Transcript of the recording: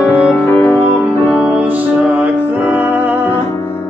Mon chagrin.